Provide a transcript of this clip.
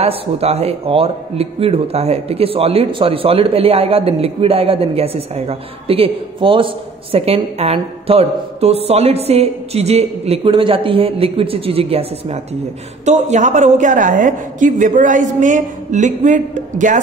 होता है और लिक्विड होता है, ठीक है। सॉलिड पहले आएगा, then liquid आएगा, then gases आएगा, ठीक है। First, second and third. तो सॉलिड से चीजें लिक्विड में जाती है, लिक्विड से चीजें गैसेस में आती है। तो यहां पर हो क्या रहा है कि वेपराइज में लिक्विड गैस।